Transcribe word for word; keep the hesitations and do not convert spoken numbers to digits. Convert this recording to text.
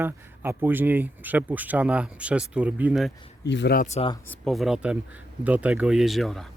A później przepuszczana przez turbiny i wraca z powrotem do tego jeziora.